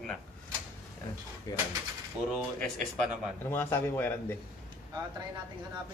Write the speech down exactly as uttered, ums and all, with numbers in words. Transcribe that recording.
Na. Yan. Kay Randy. Puro S S pa naman. Ano masasabi mo kay Randy? Ah, try natin hanapin.